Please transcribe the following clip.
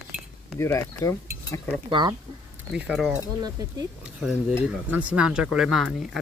Burek, eccolo qua. Vi farò. Buon appetito. Non si mangia con le mani.